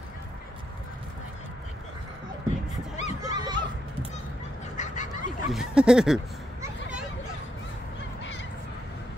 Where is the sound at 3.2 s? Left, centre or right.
Centre.